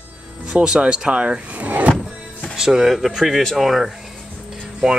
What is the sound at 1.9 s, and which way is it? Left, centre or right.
Music, centre.